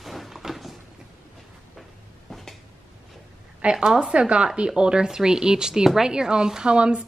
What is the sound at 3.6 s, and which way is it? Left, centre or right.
Speech, centre.